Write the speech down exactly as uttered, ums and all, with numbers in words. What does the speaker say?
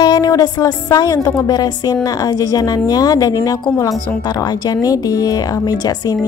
Ini udah selesai untuk ngeberesin uh, jajanannya, dan ini aku mau langsung taruh aja nih di uh, meja sini.